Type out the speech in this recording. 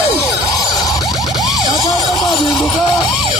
Akamba mavĩndũka.